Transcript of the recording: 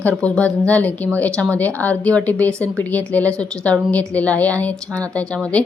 खरपूस भाजून झाले की मग याच्यामध्ये अर्धी वाटी बेसन पीठ घेतलेलं आहे, स्वच्छ चाळून घेतलेलं आहे आणि छान आता याच्यामध्ये.